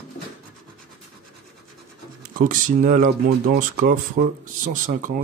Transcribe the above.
Coccinelle Abondance coffre 150.